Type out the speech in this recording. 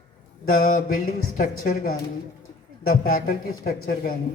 The building structure కానీ, the faculty structure కానీ.